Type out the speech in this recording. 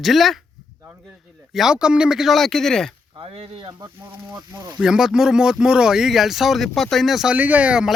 ಜಿಲ್ಲೆ? ದಾವಣಗೆರೆ ಜಿಲ್ಲೆ. ಯಾವ ಕಂಪ್ನಿ ಮೆಕ್ಕೆಜೋಳ ಹಾಕಿದ್ದೀರಿ? ಕಾವೇರಿ 8333. 8333. ಈಗ 2025ನೇ ಸಾಲಿಗೆ ಮಳೆ.